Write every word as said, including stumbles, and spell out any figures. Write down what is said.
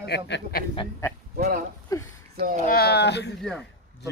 Ça me fait plaisir. Voilà. Ça, ça, ça fait du bien.